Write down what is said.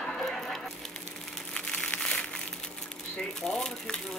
Say all of his.